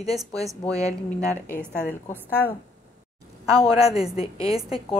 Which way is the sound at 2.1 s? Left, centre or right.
Centre.